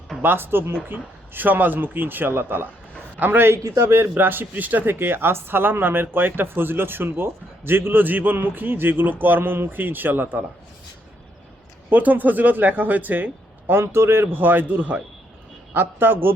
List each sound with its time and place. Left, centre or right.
0.2 s speech: right
3.5 s a man's voice: right
4.1 s speech: right
11.9 s speech: right
13.7 s speech: right